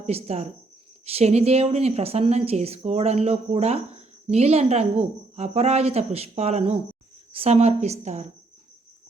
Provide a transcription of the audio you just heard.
శనిదేవుడిని ప్రసన్నం చేసుకోవడంలో కూడా నీలం రంగు అపరాజిత పుష్పాలను సమర్పిస్తారు.